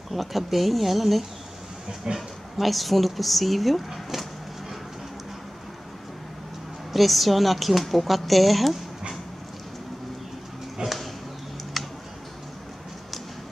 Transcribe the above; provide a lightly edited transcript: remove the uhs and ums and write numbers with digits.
Coloca bem ela, né? Mais fundo possível. Pressiona aqui um pouco a terra.